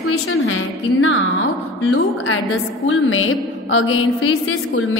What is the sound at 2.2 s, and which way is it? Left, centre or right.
A woman's voice, left.